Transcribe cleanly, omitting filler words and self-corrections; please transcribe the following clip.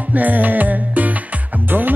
Nah, I'm gonna.